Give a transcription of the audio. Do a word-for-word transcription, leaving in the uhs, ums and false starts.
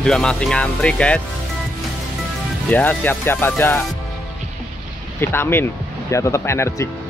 Juga masih ngantri guys. Ya siap-siap aja vitamin, ya tetap energik.